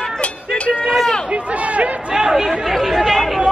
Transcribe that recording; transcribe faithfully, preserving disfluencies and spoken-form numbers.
This guy's a piece of shit! No, he's, he's standing.